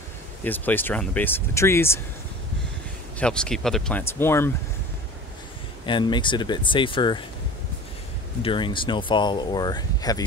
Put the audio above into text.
is placed around the base of the trees. It helps keep other plants warm and makes it a bit safer during snowfall or heavy